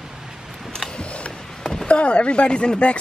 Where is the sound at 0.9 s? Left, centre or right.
Left.